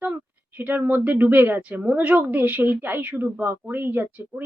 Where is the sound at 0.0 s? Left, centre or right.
Centre.